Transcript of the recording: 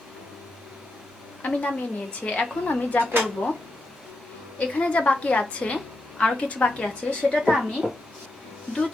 আমি নামিয়ে নিয়েছি। এখন আমি যা করব, এখানে যা বাকি আছে, আরও কিছু বাকি আছে, সেটাতে আমি 2